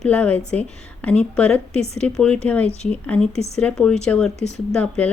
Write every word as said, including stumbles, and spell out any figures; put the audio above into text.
लावायचे आणि परत तिसरी पोळी ठेवायची आणि तिसऱ्या पोळीच्या वरती सुद्धा आपल्याला.